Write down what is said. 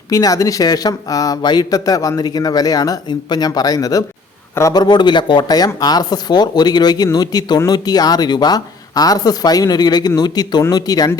പിന്നെ അതിനുശേഷം വൈകിട്ടത്തെ വന്നിരിക്കുന്ന വിലയാണ് ഇപ്പം ഞാൻ പറയുന്നത്. റബ്ബർ ബോർഡ് വില കോട്ടയം RSS 4 ഒരു കിലോയ്ക്ക് 196 രൂപ, RSS 5-ന് ഒരു കിലോയ്ക്ക് 192.